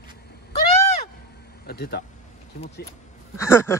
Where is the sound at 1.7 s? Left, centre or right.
Left.